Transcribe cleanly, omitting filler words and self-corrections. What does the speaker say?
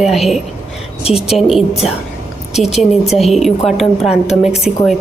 आहे Chichen इत्झा. Chichen इत्झा ही Yucatan प्रांत, Mexico.